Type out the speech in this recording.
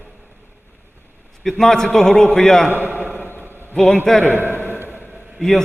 З 15-го року я волонтерю, і я